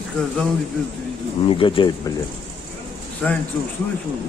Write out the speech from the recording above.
Сказал и без виду. Негодяй, блядь. Сань, ты услышал?